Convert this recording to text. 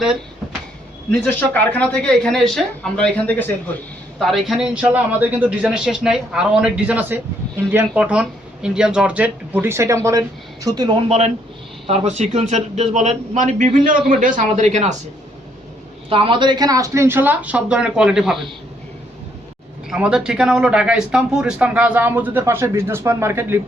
নিজস্ব কারখানা থেকে এখানে এসে আমরা এখান থেকে সেল করি। তার এখানে ইনশাল্লাহ আমাদের কিন্তু ডিজাইনের শেষ নাই, আরও অনেক ডিজাইন আছে। Indian cotton, Indian georgette, boutiques item বলেন, সুতি লোন বলেন, তারপর সিকোয়েন্সের ড্রেস বলেন, মানে বিভিন্ন রকমের ড্রেস আমাদের এখানে আছে। তো আমাদের এখানে আসলে ইনশাল্লাহ সব ধরনের কোয়ালিটি পাবেন। আমাদের ঠিকানা হলো ঢাকা ইসলামপুর, ইসলাম খাঁ জামা মসজিদের পাশে, business point market, lift.